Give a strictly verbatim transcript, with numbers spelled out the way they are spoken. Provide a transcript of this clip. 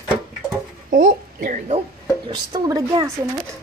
Oh, there you go. There's still a bit of gas in it.